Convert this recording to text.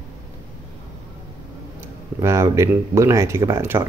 Và đến bước này thì các bạn chọn.